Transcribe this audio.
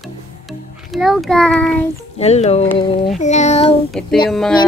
Hello guys. Hello. Hello. Ito yung mga